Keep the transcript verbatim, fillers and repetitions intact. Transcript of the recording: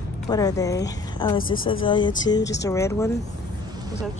What are they? Oh, is this azalea too? Just a red one? Those are